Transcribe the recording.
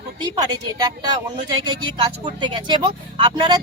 হতেই পারে যে এটা একটা অন্য জায়গায় গিয়ে কাজ করতে গেছে। এবং আপনারা